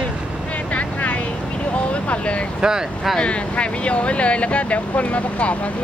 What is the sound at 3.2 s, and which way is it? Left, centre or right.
Speech, left.